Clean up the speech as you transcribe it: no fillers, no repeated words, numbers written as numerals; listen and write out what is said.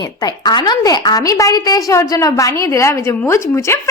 তাই আনন্দে আমি বাড়িতে এসে ওর জন্য বানিয়ে দিলাম এই যে মুচমুচে।